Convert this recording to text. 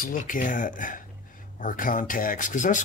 Look at our contacts, because that's